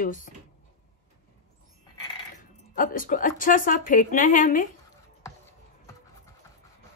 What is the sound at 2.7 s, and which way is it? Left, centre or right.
Speech, left.